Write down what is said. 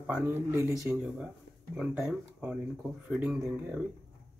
पानी daily change होगा one time, और इनको फीडिंग देंगे अभी।